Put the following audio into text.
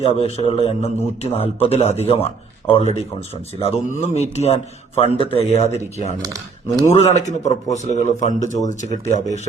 അപേക്ഷകളുടെ എണ്ണം 140-ലധികമാണ് ഓൾറെഡി കോൺസ്റ്റിറ്റ്യുവൻസിയിൽ. അതൊന്നും മീറ്റ് ചെയ്യാൻ ഫണ്ട് തികയാതിരിക്കുകയാണ്. നൂറുകണക്കിന് പ്രപ്പോസലുകൾ ഫണ്ട് ചോദിച്ച് കിട്ടിയ അപേക്ഷ.